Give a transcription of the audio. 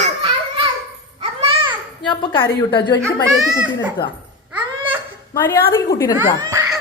ഞാൻ ഇപ്പൊ കരയൂട്ടോ ജോ, എനിക്ക് മര്യാദയ്ക്ക് കുട്ടീനെ എടുക്കുക, മര്യാദയ്ക്ക് കുട്ടീനെ എടുക്കുക.